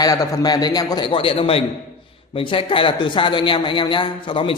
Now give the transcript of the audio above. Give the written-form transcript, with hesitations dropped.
Cài đặt phần mềm thì anh em có thể gọi điện cho mình. Mình sẽ cài đặt từ xa cho anh em nhé. Sau đó mình.